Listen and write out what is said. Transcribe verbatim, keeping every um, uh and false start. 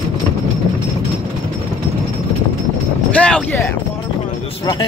Hell yeah! This right.